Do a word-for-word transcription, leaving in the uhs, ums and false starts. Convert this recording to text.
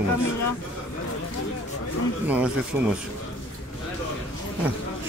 Camila. Nu, asta e frumos. Ah.